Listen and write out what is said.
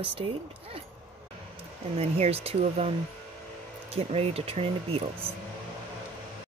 Stage. And then here's two of them getting ready to turn into beetles.